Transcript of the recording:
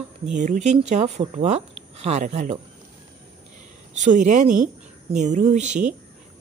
नेहरूजींच्या फोटवाक हार घालो. सोयऱ्यांनी नेहरू विशीं.